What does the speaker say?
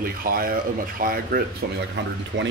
higher, a much higher grit, something like 120.